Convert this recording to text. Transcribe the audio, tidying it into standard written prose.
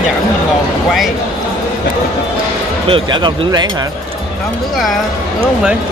Nhẫn mình ngồi mình quay. Mới được trả công xứng đáng hả? Không, tức là đúng không mày?